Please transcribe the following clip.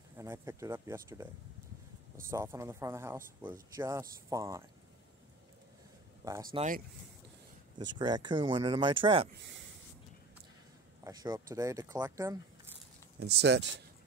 And I picked it up yesterday. The soffit on the front of the house was just fine. Last night, this raccoon went into my trap. I show up today to collect him and set.